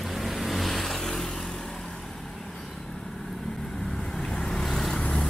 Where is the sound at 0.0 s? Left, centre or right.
Centre.